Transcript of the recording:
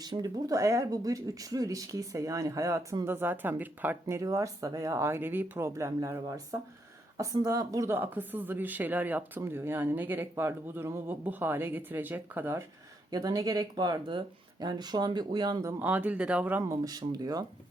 Şimdi burada eğer bu bir üçlü ilişki ise, yani hayatında zaten bir partneri varsa veya ailevi problemler varsa aslında burada akılsız da bir şeyler yaptım diyor. Yani ne gerek vardı bu durumu bu hale getirecek kadar ya da ne gerek vardı, yani şu an bir uyandım, adil de davranmamışım diyor.